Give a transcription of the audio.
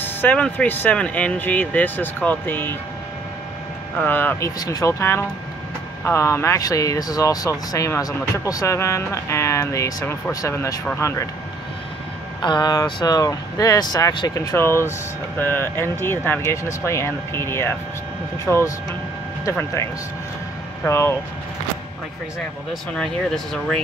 737NG, this is called the EFIS control panel. Actually, this is also the same as on the 777 and the 747-400. So this actually controls the ND, the navigation display, and the PDF. It controls different things. So, like for example, this one right here, this is a